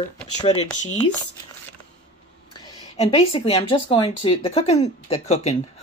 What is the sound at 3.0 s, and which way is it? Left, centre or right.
Speech, left.